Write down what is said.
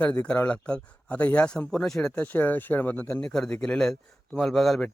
खरेदी करावं लागतात. आता ह्या संपूर्ण शेळ्या त्या शेडमधून त्यांनी खरेदी केलेल्या आहेत. तुम्हाला बघायला भेट.